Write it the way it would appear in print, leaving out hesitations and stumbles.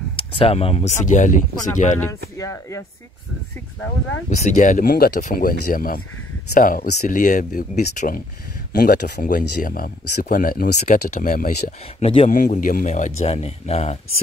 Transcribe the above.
Sawa mama, usijali, usijali. Balance ya 6000. Usijali, Mungu atafungua njia mama. Sawa, usilie, be strong. Mungu atafungua njia mama. Usikuwa na usikate tamaa ya maisha. Unajua Mungu ndiye mume wa wajane na.